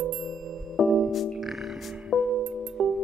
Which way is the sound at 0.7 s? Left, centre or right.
Centre.